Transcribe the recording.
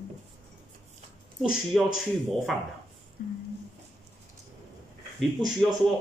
不需要去模仿的。你不需要说。